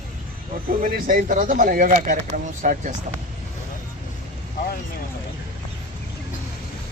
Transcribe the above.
2 minutes అయిన తర్వాత మనం యోగా కార్యక్రమం స్టార్ట్ చేస్తాం.